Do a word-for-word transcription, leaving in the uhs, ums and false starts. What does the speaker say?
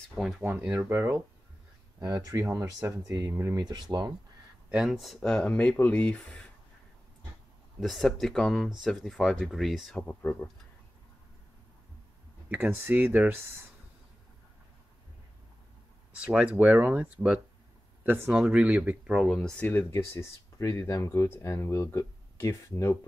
point one inner barrel, uh, three hundred seventy millimeters long, and uh, a Maple Leaf Decepticon seventy-five degrees hop-up rubber. You can see there's slight wear on it, but that's not really a big problem. The seal it gives is pretty damn good and will go give no